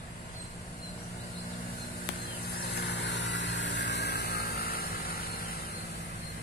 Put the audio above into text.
(no speech)